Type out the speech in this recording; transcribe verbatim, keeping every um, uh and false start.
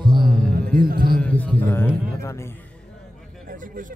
हाँ, दिल थाम के खेलेगा। पता नहीं।